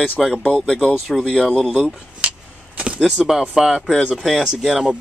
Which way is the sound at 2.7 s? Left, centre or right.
Right.